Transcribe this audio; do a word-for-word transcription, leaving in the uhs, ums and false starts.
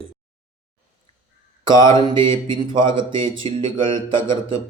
കാറിന്റെ പിൻഭാഗത്തെ ചില്ലുകൾ തകർത്ത്.